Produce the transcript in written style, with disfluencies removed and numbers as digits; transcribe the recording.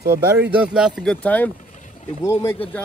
So the battery does last a good time. It will make the job.